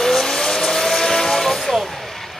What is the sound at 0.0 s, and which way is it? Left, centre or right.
Vehicle, centre.